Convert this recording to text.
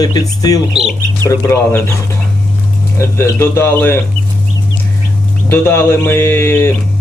Підстилку прибрали тут. Додали ми.